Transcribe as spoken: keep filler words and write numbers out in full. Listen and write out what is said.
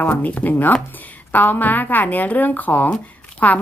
ระวังนิดนึงเนาะต่อมาค่ะในเรื่องของความ